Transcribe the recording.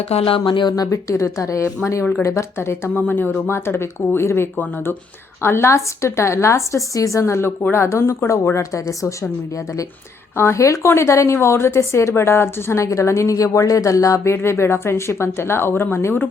ಕಾಲ ಮನೆಯವ್ರನ್ನ ಬಿಟ್ಟಿರ್ತಾರೆ, ಮನೆಯೊಳಗಡೆ ಬರ್ತಾರೆ, ತಮ್ಮ ಮನೆಯವರು ಮಾತಾಡಬೇಕು, ಇರಬೇಕು ಅನ್ನೋದು. ಲಾಸ್ಟ್ ಸೀಸನಲ್ಲೂ ಕೂಡ ಅದೊಂದು ಕೂಡ ಓಡಾಡ್ತಾ ಇದೆ ಸೋಷಿಯಲ್ ಮೀಡಿಯಾದಲ್ಲಿ. ಹೇಳ್ಕೊಂಡಿದ್ದಾರೆ, ನೀವು ಅವ್ರ ಜೊತೆ ಸೇರಬೇಡ, ಅದು ಚೆನ್ನಾಗಿರಲ್ಲ, ನಿನಗೆ ಒಳ್ಳೇದಲ್ಲ, ಬೇಡವೇ ಬೇಡ ಫ್ರೆಂಡ್ಶಿಪ್ ಅಂತೆಲ್ಲ ಅವರ ಮನೆಯವರು.